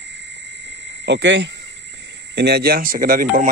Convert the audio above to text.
Oke, ini aja sekedar informasi.